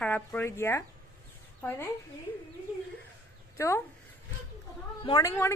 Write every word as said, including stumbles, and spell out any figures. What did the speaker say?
খাৰাপ কৰি দিয়া হয়নে? তো মৰ্ণিং মৰ্ণিং।